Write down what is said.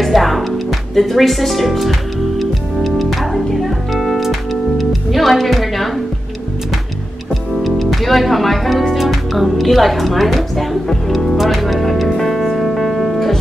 Down. The three sisters. I like it up. You don't like your hair down? Do you like how my hair looks down? You like how mine looks down? Why don't you like how your hair looks down? Because